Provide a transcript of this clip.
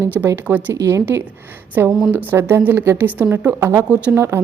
నుంచి బయటకు వచ్చి, ఏంటి శవం ముందు శ్రద్ధాంజలి ఘటిస్తున్నట్టు అలా కూర్చున్నారు?